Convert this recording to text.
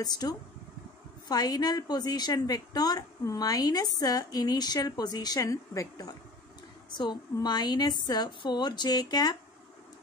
To final position vector minus initial position vector. So minus 4j cap.